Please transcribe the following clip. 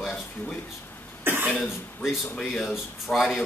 Last few weeks. And as recently as Friday of